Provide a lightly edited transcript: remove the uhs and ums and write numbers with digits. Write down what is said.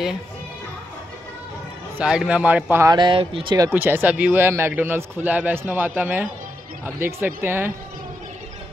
Side में हमारे पहाड़ है, पीछे का कुछ ऐसा व्यू है। मैकडोनल्ड्स खुला है वैष्णो माता में, आप देख सकते हैं।